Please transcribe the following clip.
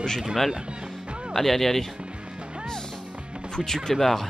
J'ai du mal. Allez, allez, allez. Foutu clébard.